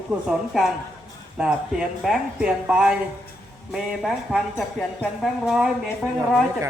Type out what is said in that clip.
กุศลกัน นะเปลี่ยนแบงค์เปลี่ยนใบ มีแบงค์พันจะเปลี่ยนเป็นแบงค์ร้อยมีแบงค์ร้อยจะ